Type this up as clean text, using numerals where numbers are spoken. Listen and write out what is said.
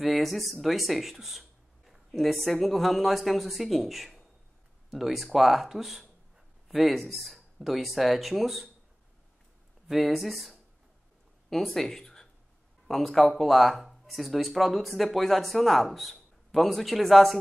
Vezes 2 sextos. Nesse segundo ramo nós temos o seguinte: 2 quartos vezes 2 sétimos vezes 1 sexto. Vamos calcular esses dois produtos e depois adicioná-los. Vamos utilizar a